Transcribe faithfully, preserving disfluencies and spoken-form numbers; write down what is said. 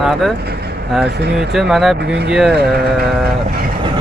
Shuning uchun mana bugungi.